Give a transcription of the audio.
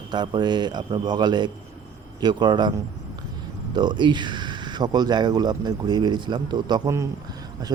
তারপরে আপনার বগালেক, কেওক্রাডং, তো এই সকল জায়গাগুলো আপনার ঘুরে বেরিয়েছিলাম। তো তখন আসলে।